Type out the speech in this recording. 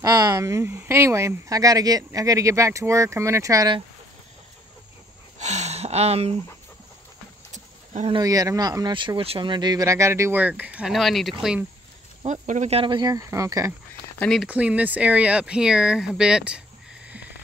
Anyway, I gotta get back to work. I'm gonna try to, I don't know yet. I'm not sure which one I'm gonna do, but I gotta do work. I know I need to clean. What do we got over here? Okay. I need to clean this area up here a bit.